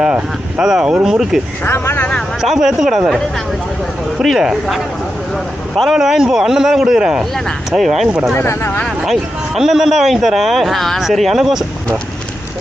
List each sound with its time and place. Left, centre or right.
0.6 s speech: centre
1.6 s speech: left
2.4 s speech: centre
4.2 s a man's voice: centre
5.7 s speech: centre
7.8 s a man's voice: centre
8.4 s speech: left
9.6 s a man's voice: centre